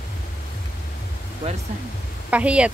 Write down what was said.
Fuerza. Pajilla.